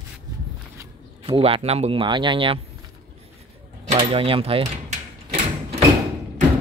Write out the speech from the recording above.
Mui bạt năm bừng mở nha anh em. Quay cho anh em thấy.